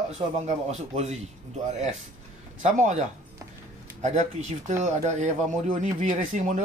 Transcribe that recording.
So abang akan bawa masuk Cozy untuk RS. Sama aja. Ada quick shifter, ada AFR module ni V Racing model.